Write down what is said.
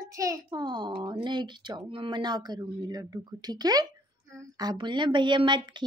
हाँ, नहीं खिंचाऊँ, मैं मना करूंगी लड्डू को, ठीक है? आप बोलना भैया मत।